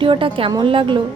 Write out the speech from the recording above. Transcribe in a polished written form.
ভিডিওটা কেমন লাগলো?